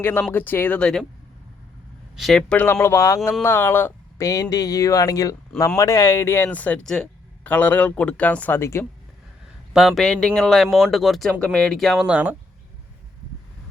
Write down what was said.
നമുക്ക് ചെയ്തു തരും. പക്ഷേ എപ്പോഴും നമ്മൾ വാങ്ങുന്ന ആൾ പെയിൻറ്റ് ചെയ്യുകയാണെങ്കിൽ നമ്മുടെ ഐഡിയ അനുസരിച്ച് കളറുകൾ കൊടുക്കാൻ സാധിക്കും. ഇപ്പം പെയിൻറ്റിങ്ങിനുള്ള എമൗണ്ട് കുറച്ച് നമുക്ക് മേടിക്കാവുന്നതാണ്.